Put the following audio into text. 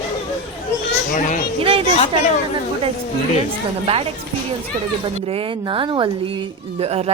ಇನ್ನು ಇದಷ್ಟೇ ನನ್ನ good experience. ನನ್ನ ಬ್ಯಾಡ್ ಎಕ್ಸ್ಪೀರಿಯನ್ಸ್ ಕಡೆಗೆ ಬಂದರೆ, ನಾನು ಅಲ್ಲಿ.